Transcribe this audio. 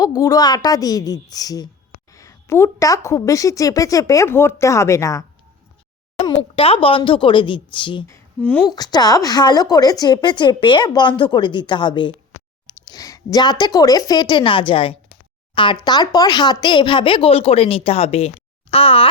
গুঁড়ো আটা দিয়ে দিচ্ছি। পুরটা খুব বেশি চেপে চেপে ভরতে হবে না। মুখটা বন্ধ করে দিচ্ছি। মুখটা ভালো করে চেপে চেপে বন্ধ করে দিতে হবে, যাতে করে ফেটে না যায়। আর তারপর হাতে এভাবে গোল করে নিতে হবে। আর।